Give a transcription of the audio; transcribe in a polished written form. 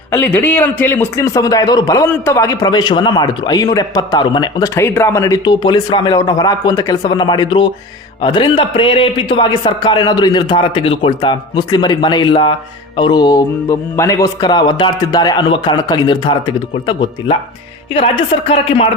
ಅಲ್ಲಿ ದಿಢೀರ್ ಅಂತ ಹೇಳಿ ಮುಸ್ಲಿಂ ಸಮುದಾಯದವರು ಬಲವಂತವಾಗಿ ಪ್ರವೇಶವನ್ನ ಮಾಡಿದ್ರು. 576 ಮನೆ. ಒಂದಷ್ಟು ಹೈಡ್ರಾಮಾ ನಡೀತು. ಪೊಲೀಸರು ಆಮೇಲೆ ಅವ್ರನ್ನ ಹೊರಹಾಕುವಂತ ಕೆಲಸವನ್ನ ಮಾಡಿದ್ರು. ಅದರಿಂದ ಪ್ರೇರೇಪಿತವಾಗಿ ಸರ್ಕಾರ ಏನಾದರೂ ಈ ನಿರ್ಧಾರ ತೆಗೆದುಕೊಳ್ತಾ, ಮುಸ್ಲಿಮರಿಗೆ ಮನೆ ಇಲ್ಲ, ಅವರು ಮನೆಗೋಸ್ಕರ ಒದ್ದಾಡ್ತಿದ್ದಾರೆ ಅನ್ನುವ ಕಾರಣಕ್ಕಾಗಿ ನಿರ್ಧಾರ ತೆಗೆದುಕೊಳ್ತಾ ಗೊತ್ತಿಲ್ಲ. ಈಗ ರಾಜ್ಯ ಸರ್ಕಾರಕ್ಕೆ.